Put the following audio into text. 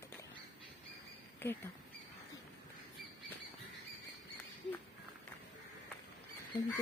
കേട്ടോ?